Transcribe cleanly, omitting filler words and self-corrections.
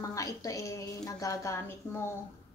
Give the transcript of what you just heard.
Mga ito eh nagagamit mo.